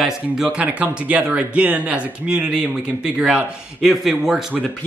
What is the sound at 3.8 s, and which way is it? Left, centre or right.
Speech, centre.